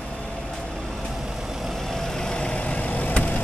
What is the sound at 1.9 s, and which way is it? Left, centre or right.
Vehicle, centre.